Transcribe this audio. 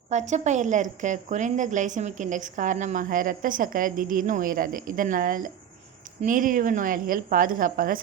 பச்சை பயிரில் இருக்க குறைந்த கிளைசெமிக் இண்டெக்ஸ் காரணமாக இரத்த சர்க்கரை திடீர்னு உயராது. இதனால் நீரிழிவு நோயாளிகள் பாதுகாப்பாக.